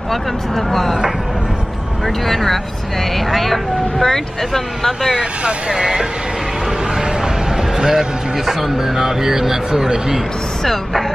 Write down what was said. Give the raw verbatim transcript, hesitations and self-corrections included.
Welcome to the vlog. We're doing rough today. I am burnt as a motherfucker. That's what happens, you get sunburned out here in that Florida heat. So bad.